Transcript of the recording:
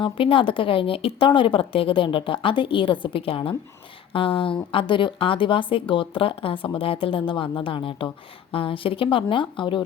പിന്നെ അതൊക്കെ കഴിഞ്ഞ് ഇത്തവണ ഒരു പ്രത്യേകതയുണ്ട് കേട്ടോ. അത് ഈ റെസിപ്പിക്കാണ്. അതൊരു ആദിവാസി ഗോത്ര സമുദായത്തിൽ നിന്ന് വന്നതാണ് കേട്ടോ. ശരിക്കും പറഞ്ഞാൽ ഒരു